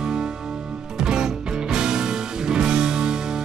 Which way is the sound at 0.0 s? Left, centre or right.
Centre.